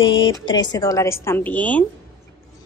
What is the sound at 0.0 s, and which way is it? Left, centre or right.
A woman's voice, centre.